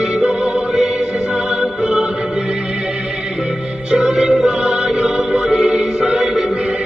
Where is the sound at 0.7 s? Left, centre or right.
Centre.